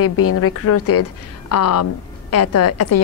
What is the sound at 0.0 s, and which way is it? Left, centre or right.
A woman's voice, left.